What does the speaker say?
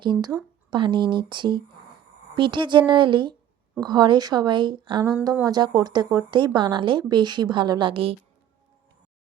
কিন্তু বানিয়ে নিচ্ছি। পিঠে জেনারেলি ঘরে সবাই আনন্দ মজা করতে করতেই বানালে বেশি ভালো লাগে।